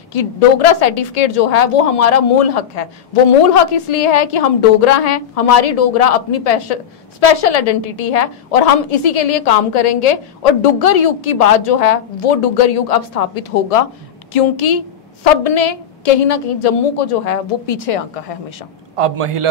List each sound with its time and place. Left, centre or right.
0.1 s a woman's voice: left
18.9 s a man's voice: right